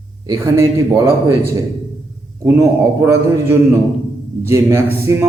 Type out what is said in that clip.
এখানে এটি বলা হয়েছে, কোনো অপরাধের জন্য যে ম্যাক্সিমাম।